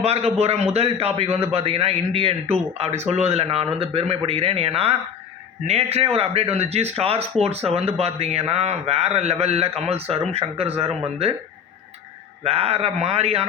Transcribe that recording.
பார்க்க போகிற முதல் டாபிக் வந்து பார்த்தீங்கன்னா இந்தியன் 2 அப்படி சொல்வதில் நான் வந்து பெருமைப்படுகிறேன். ஏன்னா நேற்றே ஒரு அப்டேட் வந்துச்சு. ஸ்டார் ஸ்போர்ட்ஸை வந்து பார்த்தீங்கன்னா வேறு லெவலில் கமல் சாரும் சங்கர் சாரும் வந்து வேறு மாதிரியான.